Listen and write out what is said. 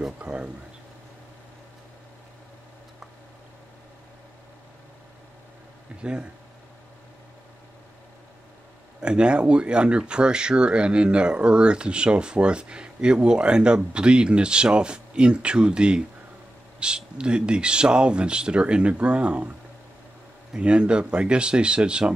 Hydrocarbons. Is that? And that under pressure and in the earth and so forth, it will end up bleeding itself into the solvents that are in the ground. And you end up, I guess they said something.